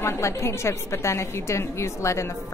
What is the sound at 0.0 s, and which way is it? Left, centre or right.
A woman's voice, left.